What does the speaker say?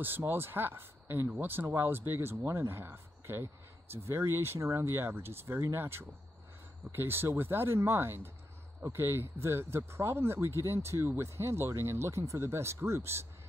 As small as half, and once in a while as big as 1.5, okay? It's a variation around the average. It's very natural. Okay, so with that in mind, okay, the problem that we get into with handloading and looking for the best groups